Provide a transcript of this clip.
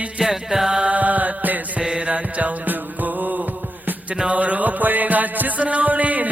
ကြက်တာတဲ့ ဆယ်တန်းကျောင်းသူကို ကျွန်တော်တို့အဖွဲ့က ချစ်စနိုးလေး။